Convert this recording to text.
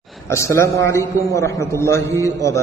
আসসালামু আলাইকুম ওয়া রাহমাতুল্লাহি।